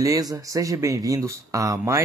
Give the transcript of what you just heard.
Beleza? Sejam bem-vindos a mais